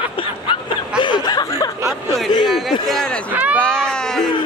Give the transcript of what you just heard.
Apa dia kata nak simpan?